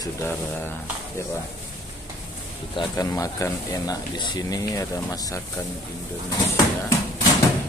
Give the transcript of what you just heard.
Saudara, ya Pak. Kita akan makan enak di sini, ada masakan Indonesia.